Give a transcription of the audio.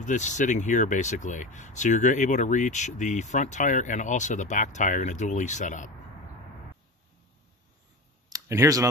This sitting here basically. So you're able to reach the front tire and also the back tire in a dually setup. And here's another